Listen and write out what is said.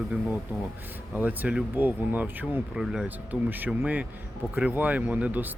Один одного. Але ця любов, вона в чому проявляється? В тому, що ми покриваємо недостаток.